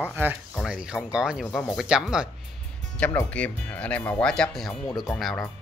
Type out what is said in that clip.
Ha. Con này thì không có, nhưng mà có một cái chấm thôi, chấm đầu kim. Anh em mà quá chấp thì không mua được con nào đâu.